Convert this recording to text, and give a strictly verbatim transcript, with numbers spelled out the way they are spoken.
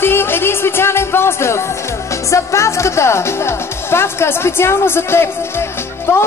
Един специален поздрав за Павката. Павка, специално за теб.